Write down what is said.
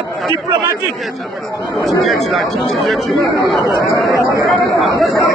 Diplomatique.